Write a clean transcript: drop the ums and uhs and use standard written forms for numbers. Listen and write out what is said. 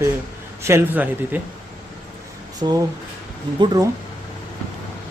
Shelves आहेत इथे. So good room.